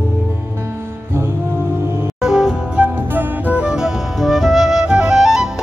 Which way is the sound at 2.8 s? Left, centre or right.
Right.